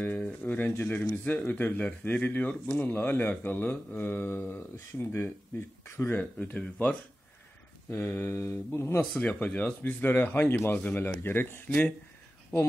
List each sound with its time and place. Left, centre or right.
0.0 s speech: centre
7.9 s mantra: left
9.1 s speech: centre